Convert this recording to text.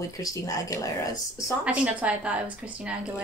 With Christina Aguilera's songs. I think that's why I thought it was Christina Aguilera.